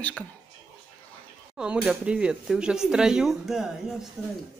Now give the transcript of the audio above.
Мамуля, привет. Ты уже в строю? Да, я в строю.